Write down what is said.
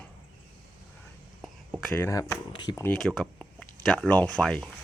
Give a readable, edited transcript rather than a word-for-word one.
โอเคนะครับ คลิปนี้เกี่ยวกับ จะลองไฟ